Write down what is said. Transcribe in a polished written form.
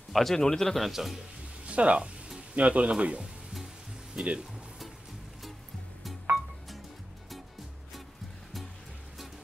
味が乗りづらくなっちゃうんで。そしたら鶏のブイヨン入れる。